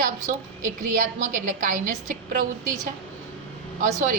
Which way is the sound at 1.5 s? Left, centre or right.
Right.